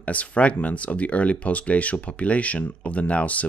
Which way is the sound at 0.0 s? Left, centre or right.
Left.